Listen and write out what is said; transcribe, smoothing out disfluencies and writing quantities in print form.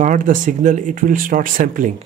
Start the signal, it will start sampling.